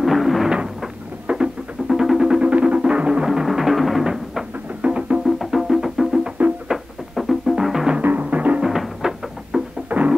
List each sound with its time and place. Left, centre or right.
0.0 s a sound: centre
1.2 s music: centre
2.4 s music: right
3.3 s music: centre
4.8 s music: right
5.2 s music: centre
8.0 s music: right
8.6 s music: centre
9.8 s music: right